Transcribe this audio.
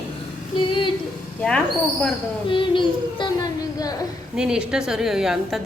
ಯಾಕೆ ಹೋಗ್ಬಾರ್ದು? ಇಷ್ಟ ನನಗೆ. ನೀನು ಇಷ್ಟ ಸರಿ ಅಂತ.